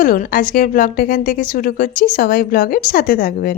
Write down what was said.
চলুন আজকের ব্লগটা এখান থেকে শুরু করছি, সবাই ব্লগের সাথে থাকবেন।